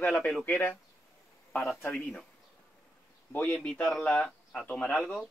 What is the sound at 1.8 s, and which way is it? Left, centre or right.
Speech, centre.